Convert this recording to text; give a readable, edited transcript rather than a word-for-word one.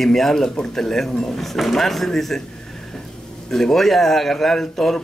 Y me habla por teléfono, dice, Marce, dice, le voy a agarrar el toro.